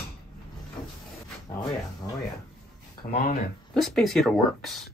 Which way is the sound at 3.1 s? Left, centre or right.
Left.